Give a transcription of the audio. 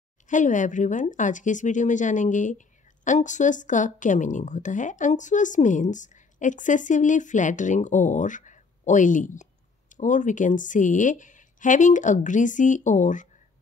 Hello everyone, आज के इस वीडियो में जानेंगे अंक्सुअस का क्या मीनिंग होता है। Unctuous means excessively flattering और ऑयली, और we can say having a greasy और